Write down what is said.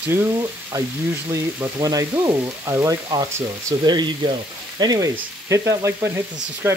Do, I usually, but when I do, I like OXO. So there you go. Anyways, hit that like button, hit the subscribe.